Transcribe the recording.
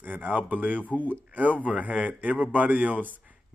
And I believe whoever had everybody else